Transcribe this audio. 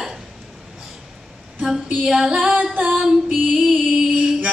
Tampi alah tampi.